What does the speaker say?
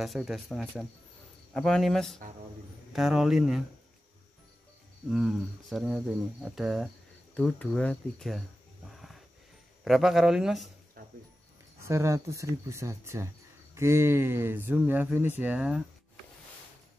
Sudah setengah jam. Apa nih, Mas? Caroline. Caroline ya. Besarnya tuh ini ada tuh 2 3. Berapa Caroline, Mas? 100.000 saja. Oke, zoom ya, finish ya.